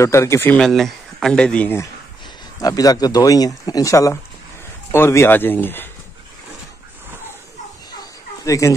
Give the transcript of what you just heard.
Turkey female ने अंडे दिए हैं, अभी तक तो दो ही हैं, इंशाल्लाह और भी आ जाएंगे। देखें।